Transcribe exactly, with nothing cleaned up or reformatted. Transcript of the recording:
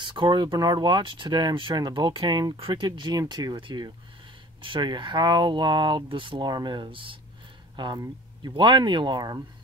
Corey with Bernard Watch. Today I'm sharing the Vulcain Cricket G M T with you to show you how loud this alarm is. Um, you wind the alarm.